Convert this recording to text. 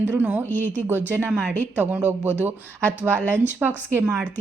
ಅಂದ್ರೂ ಈ ರೀತಿ ಗೊಜ್ಜನ್ನು ಮಾಡಿ ತೊಗೊಂಡೋಗ್ಬೋದು. ಅಥವಾ ಲಂಚ್ ಬಾಕ್ಸ್ಗೆ ಮಾಡ್ತೀವಿ.